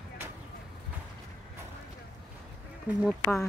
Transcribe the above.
Kuj muaj paj.